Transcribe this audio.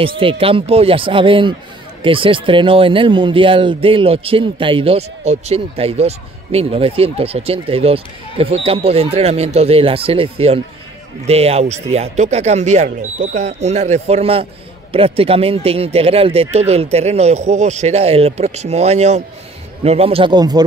Este campo, ya saben, que se estrenó en el Mundial del 82, 1982, que fue campo de entrenamiento de la selección de Austria. Toca cambiarlo, toca una reforma prácticamente integral de todo el terreno de juego. Será el próximo año. Nos vamos a conformar.